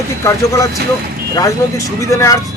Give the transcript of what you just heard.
কার্যকলাপ ছিল, রাজনৈতিক সুবিধা নেওয়ার।